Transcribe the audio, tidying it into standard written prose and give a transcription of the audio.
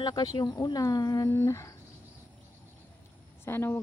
Malakas yung ulan. Sana wag.